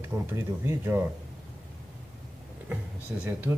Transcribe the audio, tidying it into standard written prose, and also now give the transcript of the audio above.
Comprido o vídeo, ó. Vocês vê tudo.